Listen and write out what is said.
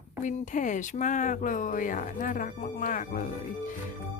วินเทจมากเลยอ่ะ น่ารักมาก ๆ เลย